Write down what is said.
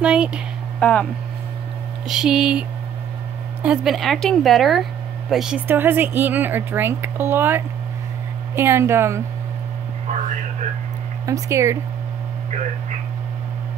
Night. She has been acting better, but she still hasn't eaten or drank a lot. And I'm scared.